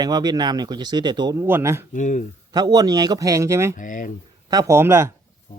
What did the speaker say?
ดงว่าเวียดนามเนี่ยก็จะซื้อแต่ตัวอ้วนๆนะ อืม ถ้าอ้วนยังไงก็แพงใช่ไหม แพง ถ้าผอมล่ะ